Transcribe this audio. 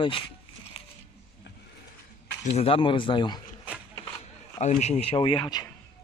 Że za darmo rozdają. Ale mi się nie chciało jechać.